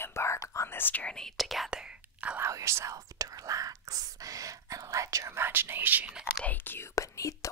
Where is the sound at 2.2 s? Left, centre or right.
Right.